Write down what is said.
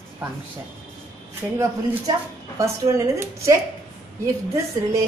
Function. தெளிவாக புரிஞ்சுச்சா? First one என்னது? Check if this relation.